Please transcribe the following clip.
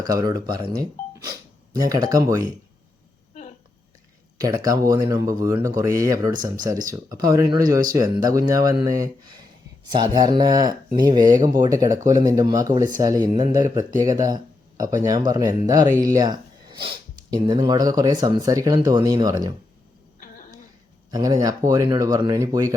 അവരോട് പറഞ്ഞ് ഞാൻ കിടക്കാൻ പോയി. കിടക്കാൻ പോകുന്നതിന് മുമ്പ് വീണ്ടും കുറേ അവരോട് സംസാരിച്ചു. അപ്പോൾ അവരെന്നോട് ചോദിച്ചു, എന്താ കുഞ്ഞാ വന്ന്, സാധാരണ നീ വേഗം പോയിട്ട് കിടക്കുമല്ലോ നിന്റെ ഉമ്മാക്ക് വിളിച്ചാൽ, ഇന്നെന്താ ഒരു പ്രത്യേകത? അപ്പോൾ ഞാൻ പറഞ്ഞു, എന്താ അറിയില്ല, ഇന്ന് നിങ്ങളോടൊക്കെ കുറേ സംസാരിക്കണം തോന്നി എന്ന് പറഞ്ഞു. അങ്ങനെ ഞാൻ അപ്പോൾ ഓരെന്നോട് പറഞ്ഞു, ഇനി പോയി.